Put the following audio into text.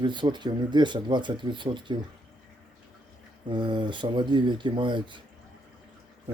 Відсотків, не 10, 20% солодів, які мають.